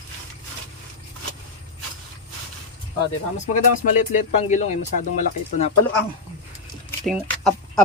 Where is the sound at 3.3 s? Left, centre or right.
Left.